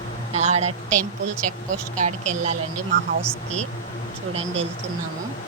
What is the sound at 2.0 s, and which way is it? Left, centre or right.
Speech, right.